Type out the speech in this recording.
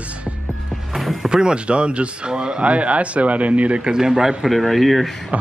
We're pretty much done. Just well, I say I didn't need it because remember I put it right here.